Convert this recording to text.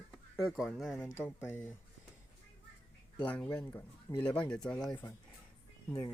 ก่อนหน้านั้นต้องไป ล้างแว่นก่อน มีอะไรบ้างเดี๋ยวจะเล่าให้ฟัง หนึ่ง